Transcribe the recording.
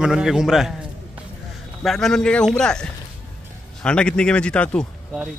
बन के घूम रहा है, बैटमैन बन के क्या घूम रहा है? हांडा कितनी गेम में जीता तू?